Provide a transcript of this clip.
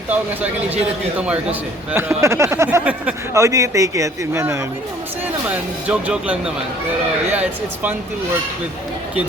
Tawag nga sa akin ni Jada Tito Marcos eh. Pero How do you take it? Yung ganun. Okay naman, masaya naman. Joke-joke lang naman. Pero yeah, it's fun to work with kids.